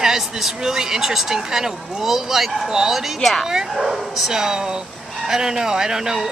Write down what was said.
Has this really interesting kind of wool-like quality to her. So I don't know.